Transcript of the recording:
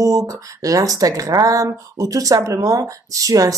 l'Instagram ou tout simplement sur un